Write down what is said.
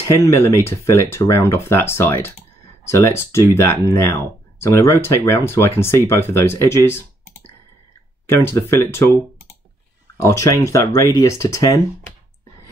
10mm fillet to round off that side. So let's do that now. So I'm going to rotate round so I can see both of those edges. Go into the fillet tool. I'll change that radius to 10.